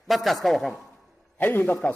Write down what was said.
Dadkaas ka warrama, maxay yihiin dadkaas?